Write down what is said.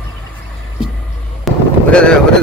Udah.